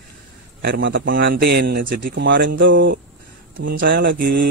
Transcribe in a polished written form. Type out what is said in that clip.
Air mata pengantin. Jadi kemarin tuh temen saya lagi